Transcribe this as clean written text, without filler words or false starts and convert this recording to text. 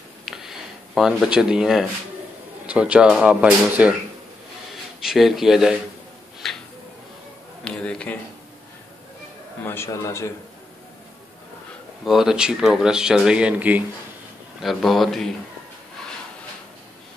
5 बच्चे दिए हैं, सोचा आप भाइयों से शेयर किया जाए। ये देखें माशाल्लाह से बहुत अच्छी प्रोग्रेस चल रही है इनकी और बहुत ही।